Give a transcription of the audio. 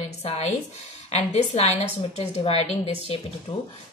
In size, and this line of symmetry is dividing this shape into two.